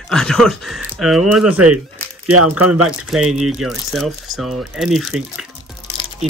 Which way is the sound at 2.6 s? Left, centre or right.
Right.